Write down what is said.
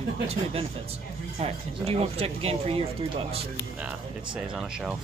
Too many benefits. All right. Do you want to protect the game for a year for $3? Nah, it stays on a shelf.